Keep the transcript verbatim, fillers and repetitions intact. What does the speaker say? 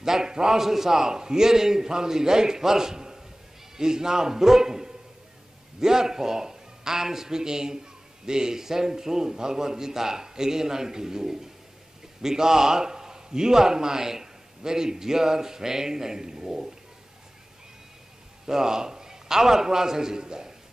That process of hearing from the right person is now broken. Therefore, I am speaking the same truth, Bhagavad Gita, again unto you, because you are my very dear friend and devotee. So, our process is that.